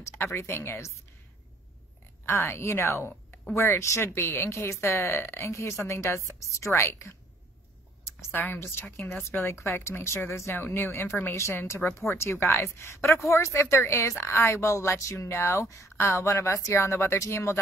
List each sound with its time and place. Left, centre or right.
0.2 s a woman's voice: left
2.2 s a woman's voice: left
8.3 s speech: left
8.8 s speech: left
9.5 s a woman's voice: left